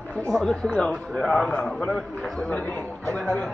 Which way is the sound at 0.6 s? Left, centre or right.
Centre.